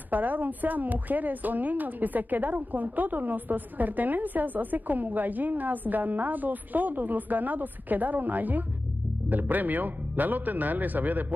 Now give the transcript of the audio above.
Pararon, sean mujeres o niños, y se quedaron con todas nuestras pertenencias, así como gallinas, ganados, todos los ganados se quedaron allí. Del premio, Lalo Tenales había